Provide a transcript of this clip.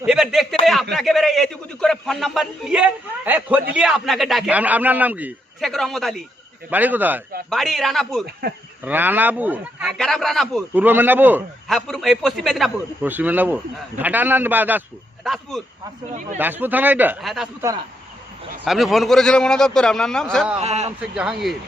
এবার দেখতে পেয়ে আপনাকে এবারে এদিক ওদিক করে ফোন নাম্বার নিয়ে খোঁজ নিয়ে আপনাকে ডাকে। আপনার নাম কি? শেখ রহমত আলী। বাড়ি কোথায়? বাড়ি রানাপুর। রানাপুর? হ্যাঁ, গ্রাম রানাপুর। পূর্ব মেদিনীপুর? হ্যাঁ, পশ্চিম মেদিনীপুর। পশ্চিম মেদিনীপুর। ঘাটাল না বা দাসপুর? দাসপুর। দাসপুর থানা এটা? হ্যাঁ, দাসপুর থানা। আপনি ফোন করেছিলেন ওনা দপ্তরে। আপনার নাম স্যার? আমার নাম শেখ জাহাঙ্গীর।